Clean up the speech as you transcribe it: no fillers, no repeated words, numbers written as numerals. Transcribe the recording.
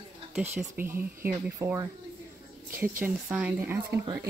Dishes be here before. Kitchen sign. They're asking for